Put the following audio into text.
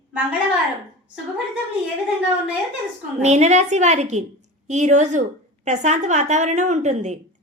మంగళవారం శుభ ఫలితములు ఏ విధంగా ఉన్నాయో తెలుసుకుందాం. మీనరాశి వారికి ఈరోజు ప్రశాంత వాతావరణం ఉంటుంది.